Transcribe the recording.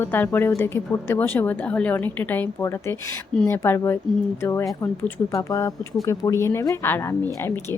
তারপরে ওদেরকে পড়তে বসাবো, তাহলে অনেকটা টাইম পড়াতে পারবো। তো এখন পুচকুর পাপা পুচকুকে পড়িয়ে নেবে আর আমি আমিকে।